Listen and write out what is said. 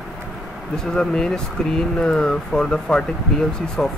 This is the main screen for the Fatek PLC software.